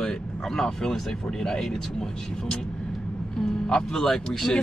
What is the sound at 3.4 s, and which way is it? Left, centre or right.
Vehicle, centre.